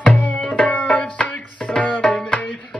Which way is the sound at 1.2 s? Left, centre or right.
Left.